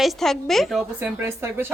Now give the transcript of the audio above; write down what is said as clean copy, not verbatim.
Price থাকবে? এটা আপু সেম প্রাইস থাকবে।